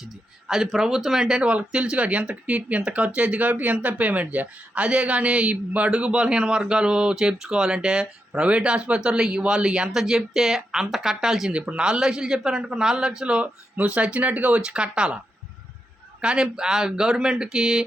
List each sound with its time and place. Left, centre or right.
0.0 s speech: centre
11.5 s speech: centre
16.2 s speech: centre